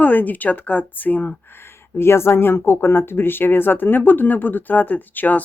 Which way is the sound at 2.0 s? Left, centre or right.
Left.